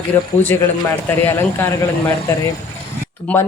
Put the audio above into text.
ಪೂಜೆಗಳನ್ನು ಮಾಡ್ತಾರೆ, ಅಲಂಕಾರಗಳನ್ನು ಮಾಡ್ತಾರೆ. ತುಂಬಾ.